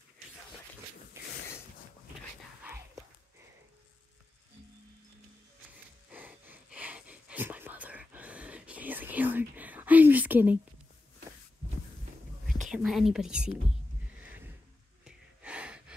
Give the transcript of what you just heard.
I'm trying to hide. It's my mother. She's a killer. I'm just kidding. I can't let anybody see me.